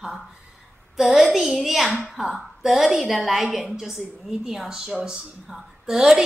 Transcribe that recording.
好，得力量哈，得力的来源就是你一定要休息哈，得力。